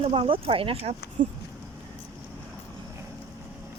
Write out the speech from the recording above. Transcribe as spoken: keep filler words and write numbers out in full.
ระวังรถถอยนะครับ